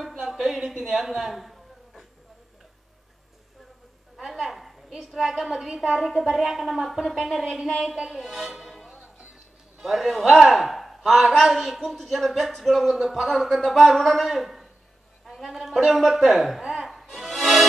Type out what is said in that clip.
ನಾನು ಕೈ ಹಿಡಿತೀನಿ ಅನ್ನ. ಅಲ್ಲ, ಇಷ್ಟ್ರಾಗ ಮದ್ವಿ ತಾರೀಖು ಬರ್ಯಾಕ ನಮ್ಮ ಅಪ್ಪನ ಪೆನ್ನ ರೆಡಿನ ಐತಲ್ಲಿ. ಬರ್ರಿ. ಹಾಗಾದ್ರೆ ಈ ಕುಂತ ಜನ ಬೆಚ್ಚ ಬೀಳೋ ಒಂದು ಪದ ಅನ್ಕಂತ ಬಾ ನೋಡೋಣ. ಹಂಗಂದ್ರ ಹೊಡೆ ಮತ್ತೆ. ಹಾ.